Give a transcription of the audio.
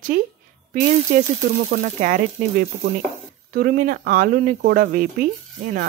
Peel చేసి తురుముకున్న క్యారెట్ని వేపుకుని తురిమిన ఆలుని కూడా వేపి నేను.